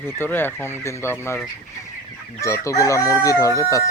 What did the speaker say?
ভিতরে এখন কিন্তু আপনার যতগুলা মুরগি ধরবে তার।